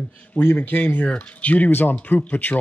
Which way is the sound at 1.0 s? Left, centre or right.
Left.